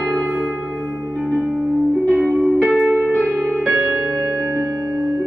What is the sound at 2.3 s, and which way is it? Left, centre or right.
Music, centre.